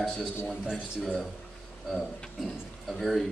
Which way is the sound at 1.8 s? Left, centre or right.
Centre.